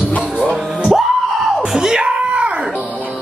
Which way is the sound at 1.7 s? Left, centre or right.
Centre.